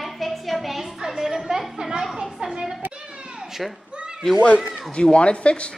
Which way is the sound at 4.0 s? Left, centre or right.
Right.